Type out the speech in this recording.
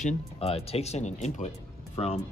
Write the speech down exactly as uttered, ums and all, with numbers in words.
Uh, takes in an input from